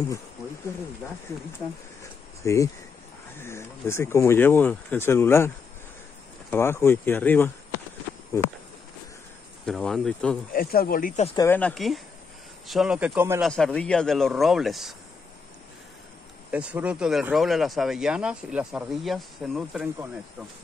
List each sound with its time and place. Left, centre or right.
2.4 s speech: centre
6.5 s speech: centre
9.7 s speech: centre
10.5 s speech: left
11.3 s speech: centre
16.4 s speech: centre